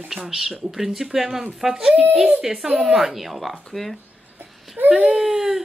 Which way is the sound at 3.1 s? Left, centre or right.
Centre.